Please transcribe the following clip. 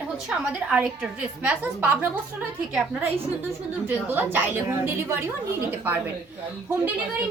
হচ্ছে আমাদের আরেকটা ড্রেস। মেসার্স পাবনা বস্ত্রালয় থেকে আপনারা এই সুন্দর সুন্দর ড্রেসগুলো চাইলে হোম ডেলিভারিও নিয়ে নিতে পারবেন। Home delivery.